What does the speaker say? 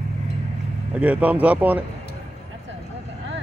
I get a thumbs up on it? That's a work of art.